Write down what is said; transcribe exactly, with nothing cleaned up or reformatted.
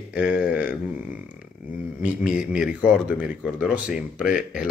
Eh, mi, mi, mi ricordo e mi ricorderò sempre è